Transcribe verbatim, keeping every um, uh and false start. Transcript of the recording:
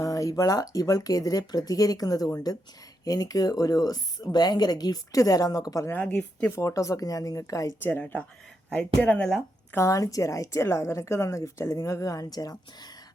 ഇവള ഇവൾക്കെതിരെ പ്രതികരിക്കുന്നത് കൊണ്ട് എനിക്ക് ഒരു ഭയങ്കര ഗിഫ്റ്റ് തരാമെന്നൊക്കെ പറഞ്ഞു. ആ ഗിഫ്റ്റ് ഫോട്ടോസൊക്കെ ഞാൻ നിങ്ങൾക്ക് അയച്ചു തരാം കേട്ടോ. അയച്ചു തരാമെന്നല്ല, കാണിച്ചു തരാം. അയച്ചു തരില്ല, നിനക്ക് തന്ന ഗിഫ്റ്റല്ലേ, നിങ്ങൾക്ക് കാണിച്ചു തരാം.